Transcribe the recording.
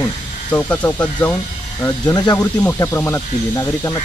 चौका चौकात जाऊन जनजागृती मोठ्या प्रमाणात केली. नागरिकांना.